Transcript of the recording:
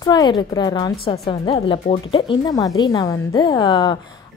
extra இருக்கிற ranch சாஸை வந்து அதில் போட்டுட்டு இந்த மாதிரி நான் வந்து